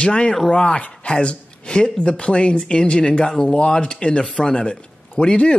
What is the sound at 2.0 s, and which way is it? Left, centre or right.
Speech, left.